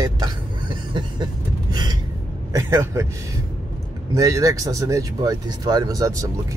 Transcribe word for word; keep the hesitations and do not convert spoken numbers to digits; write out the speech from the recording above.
Evo, ne, rekao sam se neću baviti tim stvarima, zato sam blokirao.